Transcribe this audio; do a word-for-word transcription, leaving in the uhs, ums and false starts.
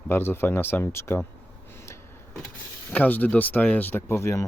Bardzo fajna samiczka. Każdy dostaje, że tak powiem,